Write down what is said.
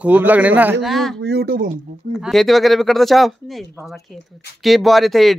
खूब लगनी ना। यूट्यूब। खेती वगैरह भी करता छा आप? नहीं बाबा, खेत। की बारी थे।